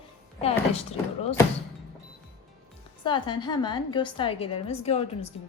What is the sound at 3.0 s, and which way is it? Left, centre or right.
A woman's voice, centre.